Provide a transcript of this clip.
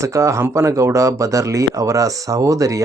ಶಾಸಕ ಹಂಪನಗೌಡ ಬದರ್ಲಿ ಅವರ ಸಹೋದರಿಯ.